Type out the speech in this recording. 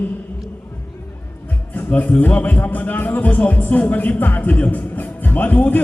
ก็ถือว่าไม่ธรรมดานะท่านผู้ชมสู้กันยิบตาทีเดียว มาดูที่